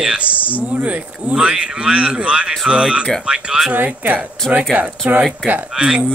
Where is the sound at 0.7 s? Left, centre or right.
Right.